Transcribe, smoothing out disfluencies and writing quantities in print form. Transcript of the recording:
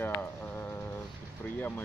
Підприємець.